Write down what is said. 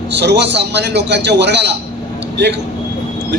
सर्वसामान्य लोकांच्या वर्गाला एक.